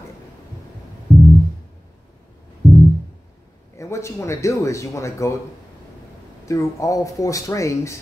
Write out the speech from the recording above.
And what you want to do is you want to go through all four strings.